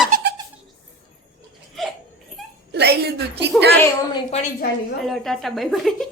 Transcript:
લઈ લીધું ચીટા. એ હમણાં પડી જાની હો. Hello, tata, bye bye.